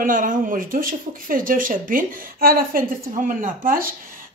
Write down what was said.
أنا راهم وجدوا، شوفوا كيفاش جاو شابين. À la fin درت لهم ال nappage.